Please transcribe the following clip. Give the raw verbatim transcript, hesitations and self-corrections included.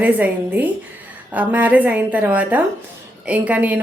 Marriage అయింది. Marriage అయిన తర్వాత ఇంకా నేను.